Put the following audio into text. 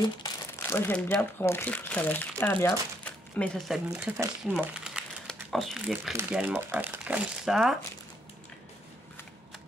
Moi j'aime bien pour encrer, je trouve que ça va super bien. Mais ça s'abîme très facilement. Ensuite j'ai pris également un truc comme ça.